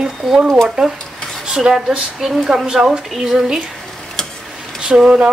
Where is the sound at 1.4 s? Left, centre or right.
Centre.